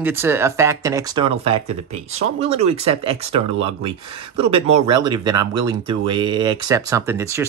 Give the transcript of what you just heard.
That's a fact, an external fact of the piece. So I'm willing to accept external ugly a little bit more relative than I'm willing to accept something that's just